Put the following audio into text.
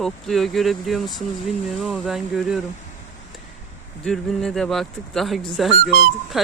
Topluyor. Görebiliyor musunuz bilmiyorum ama ben görüyorum. Dürbünle de baktık, daha güzel gördük.